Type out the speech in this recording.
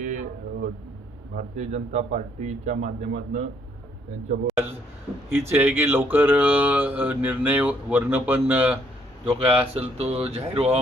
भारतीय जनता पार्टीच्या माध्यमातून त्यांच्याबरोबर आज हीच आहे की लवकर निर्णय वर्ण पण जो काय असेल तो जाहीर व्हावा.